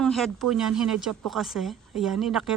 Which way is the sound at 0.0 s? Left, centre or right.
Centre.